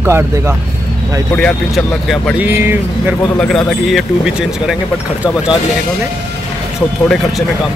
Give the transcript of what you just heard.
काट देगा भाई। थोड़ी यार पिंचर लग गया बड़ी, मेरे को तो लग रहा था कि ये ट्यूब भी चेंज करेंगे, बट खर्चा बचा दिया इन्होंने, थोड़े खर्चे में काम।